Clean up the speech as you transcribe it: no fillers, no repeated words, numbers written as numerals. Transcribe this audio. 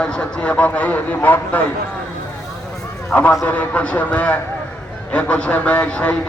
এসেছি এবং এরই মধ্যেই আমাদের 21শে মে সেই।